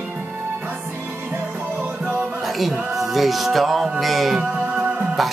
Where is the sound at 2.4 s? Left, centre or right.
Centre.